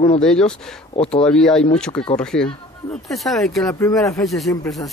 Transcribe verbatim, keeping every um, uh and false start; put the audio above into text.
Alguno de ellos o todavía hay mucho que corregir? Usted sabe que la primera fecha siempre es así.